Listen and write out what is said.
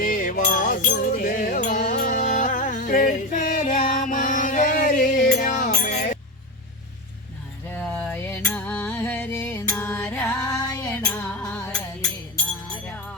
Vasudeva Krishna Rama Hare Rama. Narayana Hare Narayana Hare Narayana.